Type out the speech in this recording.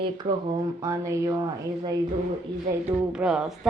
Кругом, а не йо, і зайду, і зайду просто.